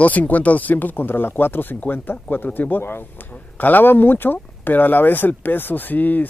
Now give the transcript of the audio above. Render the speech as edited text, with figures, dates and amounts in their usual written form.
250 dos tiempos contra la 450, cuatro tiempos. Wow, jalaba mucho, pero a la vez el peso sí.